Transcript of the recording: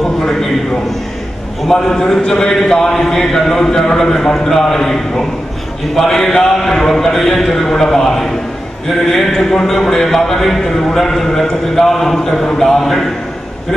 கொடுக்கின்றோம். உமது திருச்சபையின் காணிக்கை கண்ணோக்கி அருளமை மன்றாடுகின்றோம். இப்பலியினால் உங்களுடைய திருவுளமானே இதனை ஏற்றுக்கொண்டு உடைய மகனின் திரு உடல் திரு ரத்தத்தினால் ஊட்டப்படும் நாங்கள்.